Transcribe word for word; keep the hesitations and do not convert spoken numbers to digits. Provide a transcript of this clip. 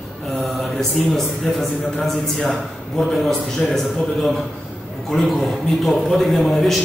Agresivnost, defanzivna tranzicija, borbenost i želja za pobedom. Ukoliko mi to podignemo na viši